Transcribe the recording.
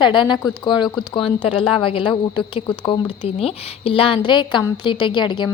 ಸಡನ್ನಾಗಿ ಕುತ್ಕೋ ಕುತ್ಕೊ ಅಂತಾರಲ್ಲ, ಅವಾಗೆಲ್ಲ ಊಟಕ್ಕೆ ಕುತ್ಕೊಂಡ್ಬಿಡ್ತೀನಿ. ಇಲ್ಲ ಅಂದರೆ ಕಂಪ್ಲೀಟಾಗಿ ಅಡುಗೆ.